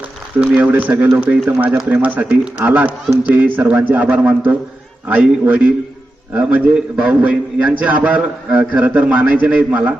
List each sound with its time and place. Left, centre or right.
0.4 s a man's voice: centre